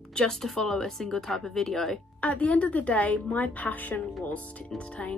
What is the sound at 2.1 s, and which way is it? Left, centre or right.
A woman's voice, left.